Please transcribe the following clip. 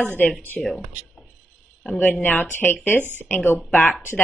Positive 2. I'm going to now take this and go back to